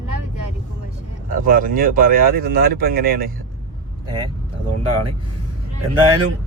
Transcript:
പറയാതിരുന്നാലിപ്പോ എങ്ങനെയാണ്? അതുകൊണ്ടാണ് എന്തായാലും.